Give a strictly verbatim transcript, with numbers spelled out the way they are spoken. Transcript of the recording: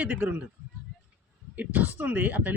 దగ్గర ఉండదు. ఇటు వస్తుంది ఆ తల్లి.